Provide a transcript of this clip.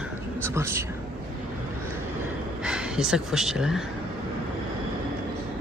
Zobaczcie. Jest jak w kościele.